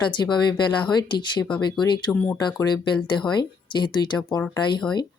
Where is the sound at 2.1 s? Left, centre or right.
Centre.